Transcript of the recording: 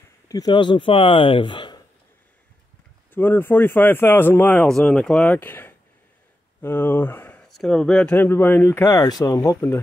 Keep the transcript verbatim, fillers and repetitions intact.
two thousand five, two hundred forty-five thousand miles on the clock. Uh, it's kind of a bad time to buy a new car, so I'm hoping to